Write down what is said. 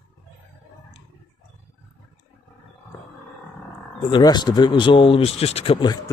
But the rest of it was all, there was just a couple of,